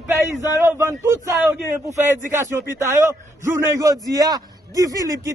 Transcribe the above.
Peyizan yo vann tout sa yo genyen pou fè edikasyon pita yo, jounen jodi a, Guy Philippe ki.